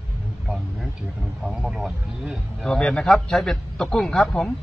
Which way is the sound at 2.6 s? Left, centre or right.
Centre.